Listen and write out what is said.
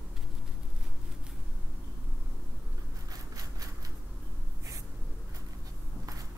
(no speech)